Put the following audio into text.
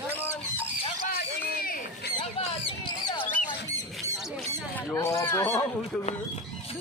Yabang!